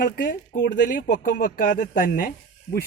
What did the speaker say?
നിങ്ങൾക്ക് കൂടുതൽ പൊക്കം വെക്കാതെ തന്നെ.